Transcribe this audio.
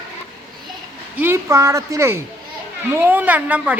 ഈ പാഠത്തിലെ മൂന്നെണ്ണം.